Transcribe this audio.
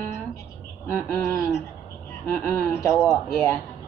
Cowok, ya.